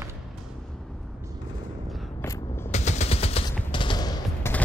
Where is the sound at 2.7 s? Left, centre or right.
Left.